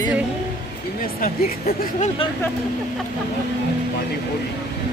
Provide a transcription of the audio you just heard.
Party होगी।